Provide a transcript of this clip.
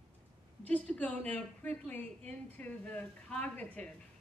Just to go now quickly into the cognitive.